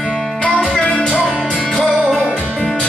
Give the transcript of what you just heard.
Monke tonko.